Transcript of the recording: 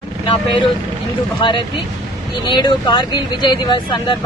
నా పేరు ఇందు భారతి. ఈ నేడు కార్గిల్ విజయ్ దివస్ సందర్భంగా.